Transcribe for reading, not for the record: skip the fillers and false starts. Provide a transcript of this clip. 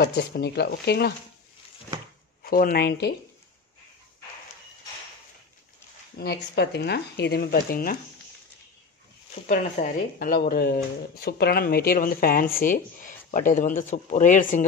Purchase பண்ணிக்கலாம். ஓகேங்களா? 490. Next பார்த்தீங்கன்னா இதுவுமே பார்த்தீங்கன்னா சூப்பரான சாரீ. நல்லா ஒரு சூப்பரான மெட்டீரியல் வந்து ஃபேன்சி. பட் இது வந்து ஒரே ஒரு சிங்கிள்.